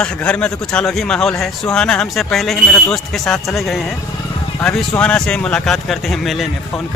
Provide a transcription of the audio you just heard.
घर में तो कुछ अलग ही माहौल है। सुहाना हमसे पहले ही मेरे दोस्त के साथ चले गए हैं। अभी सुहाना से मुलाकात करते हैं मेले में, फ़ोन।